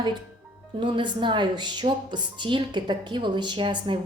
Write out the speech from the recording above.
Ну, не знаю, що стільки такий величезний.